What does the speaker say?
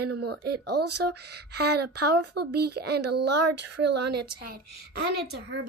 Animal. It also had a powerful beak and a large frill on its head, and it's a herbivore.